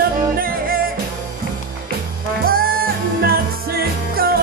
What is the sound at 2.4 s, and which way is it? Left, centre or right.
Music, right.